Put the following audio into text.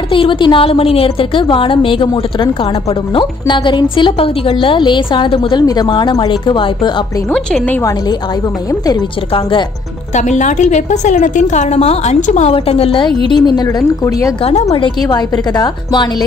அடுத்த 24 மணி நேரத்திற்கு வானம் மேகமூட்டத்துடன் காணப்படும். நகரின் சில பகுதிகளில் லேசானது முதல் மிதமான மழைக்கு வாய்ப்பு அப்படின்னு சென்னை வானிலை ஆய்வு மையம் தெரிவிச்சிருக்காங்க. தமிழ்நாட்டில் வெப்பச்சலனத்தின் காரணமா 5 மாவட்டங்கள்ல இடி மின்னலுடன் கூடிய கனமழைக்கு வாய்ப்பு இருக்கதா வானிலை